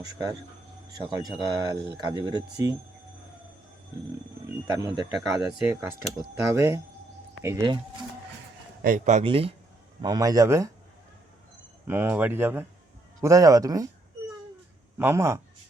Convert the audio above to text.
নমস্কার। সকাল সকাল কাজে বেরোচ্ছি। তার মধ্যে একটা কাজ আছে, কাজটা করতে হবে। এই যে এই পাগলি মামাই যাবে, মামা বাড়ি যাবে। কোথায় যাবা তুমি? মামা।